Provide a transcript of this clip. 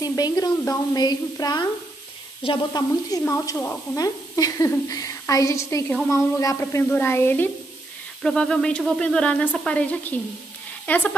Bem grandão mesmo, pra já botar muito esmalte logo, né? Aí a gente tem que arrumar um lugar pra pendurar ele. Provavelmente eu vou pendurar nessa parede aqui. Essa